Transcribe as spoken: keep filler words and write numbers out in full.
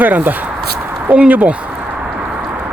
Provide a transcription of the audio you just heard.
한다. 옥녀봉.